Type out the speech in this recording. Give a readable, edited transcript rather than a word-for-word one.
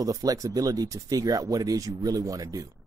The flexibility to figure out what it is you really want to do.